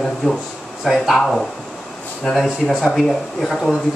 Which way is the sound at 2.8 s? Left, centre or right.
Centre.